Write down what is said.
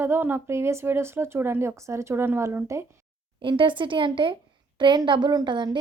నా ప్రీవియస్ వీడియోస్లో చూడండి ఒకసారి, చూడని వాళ్ళు ఉంటే. ఇంటర్సిటీ అంటే ట్రైన్ డబుల్ ఉంటుందండి.